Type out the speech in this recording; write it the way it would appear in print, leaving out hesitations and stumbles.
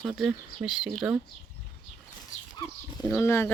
Mistake rao.